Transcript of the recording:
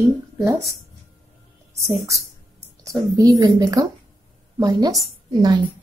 Plus 6. So b will become minus 9.